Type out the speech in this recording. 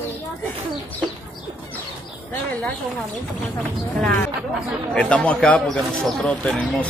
De verdad, es un abuso con esa mujer. Estamos acá porque nosotros tenemos